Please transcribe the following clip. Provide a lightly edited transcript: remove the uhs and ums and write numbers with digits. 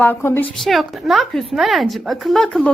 Balkonda hiçbir şey yok. Ne yapıyorsun Arencim? Akıllı akıllı.